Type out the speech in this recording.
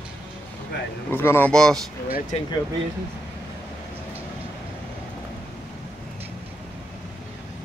What's going on, boss? All right, taking care of business.